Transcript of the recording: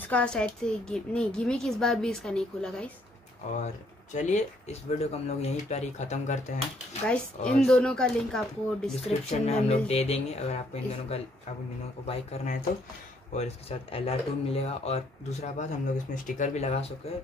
इसका शायद से नहीं, गिमिक इस बार भी इसका नहीं खुला गाइस। और चलिए इस वीडियो को हम लोग यहीं पर ही ख़त्म करते हैं गाइस। इन दोनों का लिंक आपको डिस्क्रिप्शन में हम लोग दे देंगे, अगर आपको इन दोनों को बाई करना है तो। और इसके साथ LR2 मिलेगा। और दूसरा बात, हम लोग इसमें स्टिकर भी लगा सकते हैं।